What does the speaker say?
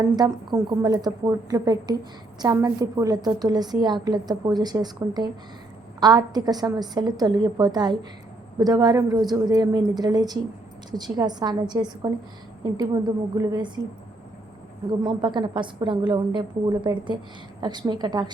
గంధం కుంకుమలతో బొట్లు పెట్టి చామంతి పూలతో తులసి ఆకులతో పూజ చేసుకుంటే ఆర్థిక సమస్యలు తొలగిపోతాయి. బుధవారం రోజు ఉదయమే నిద్రలేచి శుచిగా స్నానం చేసుకొని ఇంటి ముందు ముగ్గులు వేసి గుమ్మం పక్కన పసుపు రంగులో ఉండే పువ్వులు పెడితే లక్ష్మీ కటాక్షం.